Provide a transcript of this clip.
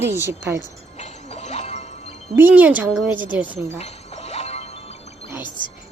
28기. 미니언 잠금 해제되었습니다. 나이스.